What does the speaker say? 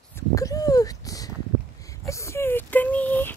Skrut! Vad söta ni!